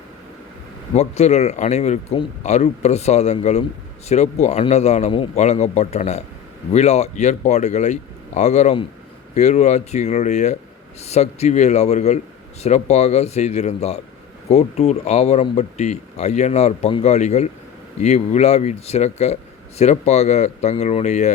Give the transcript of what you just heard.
பக்தர்கள் அனைவருக்கும் அருட்பிரசாதங்களும் சிறப்பு அன்னதானமும் வழங்கப்பட்டன. விழா ஏற்பாடுகளை அகரம் பேரூராட்சிகளுடைய சக்திவேல் அவர்கள் சிறப்பாக செய்திருந்தார். கோட்டூர் ஆவரம்பட்டி ஐயனார் பங்காளிகள் இவ்விழாவில் சிறப்பாக தங்களுடைய.